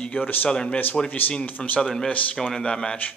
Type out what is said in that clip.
You go to Southern Miss. What have you seen from Southern Miss going into that match?